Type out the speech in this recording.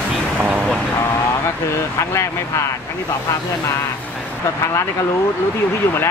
อีกคนหนึ่ง อ๋อก็คือครั้งแรกไม่ผ่านครั้งที่สองพาเพื่อนมาแต่ทางร้านนี่ก็รู้ที่อยู่หมดแล้ว